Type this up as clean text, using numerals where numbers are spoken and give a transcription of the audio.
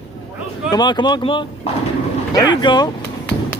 Come on, come on, come on. There you go.